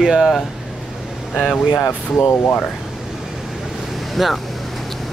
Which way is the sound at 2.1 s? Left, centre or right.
Left.